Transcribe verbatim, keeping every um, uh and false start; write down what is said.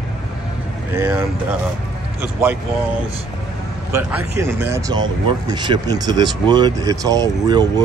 And uh, there's white walls. But I can't imagine all the workmanship into this wood. It's all real wood.